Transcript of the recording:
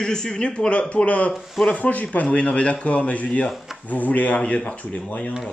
Je suis venu pour la frangipane. Oui, non, mais d'accord, mais je veux dire, vous voulez arriver par tous les moyens, là.